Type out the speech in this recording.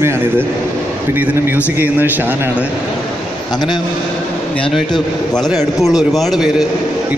സിനിമയാണിത്. പിന്നെ ഇതിന് മ്യൂസിക് ചെയ്യുന്നത് ഷാനാണ്. അങ്ങനെ ഞാനുമായിട്ട് വളരെ അടുപ്പമുള്ള ഒരുപാട് പേര് ഈ